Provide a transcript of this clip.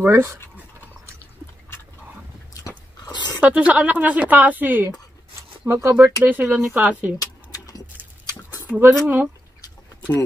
Pati sa anak niya si Cassie. Magka-birthday sila ni Cassie. Ang galing, no?